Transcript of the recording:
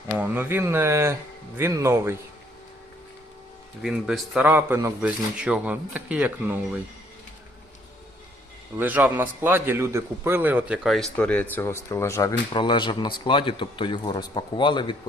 О, ну він новий. Він без царапинок, без нічого. Ну, такий як новий. Лежав на складі, люди купили, от яка історія цього стелажа. Він пролежав на складі, тобто його розпакували.